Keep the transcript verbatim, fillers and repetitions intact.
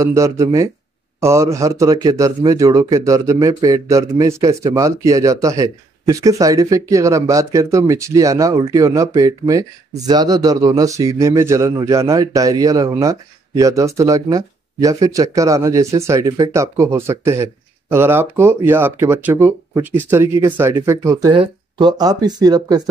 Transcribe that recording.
दर्द में और हर तरह के दर्द में, जोड़ों के दर्द में, पेट दर्द में इसका इस्तेमाल किया जाता है। इसके साइड इफ़ेक्ट की अगर हम बात करें तो मिचली आना, उल्टी होना, पेट में ज़्यादा दर्द होना, सीने में जलन हो जाना, डायरिया होना या दस्त लगना या फिर चक्कर आना जैसे साइड इफ़ेक्ट आपको हो सकते हैं। अगर आपको या आपके बच्चों को कुछ इस तरीके के साइड इफ़ेक्ट होते हैं तो आप इस सिरप का।